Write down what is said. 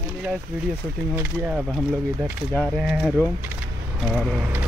Guys video shooting हो गया, अब हम लोग इधर से जा रहे हैं रूम। और।